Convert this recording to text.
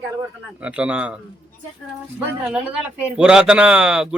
అట్లనా? పురాతన గుడి.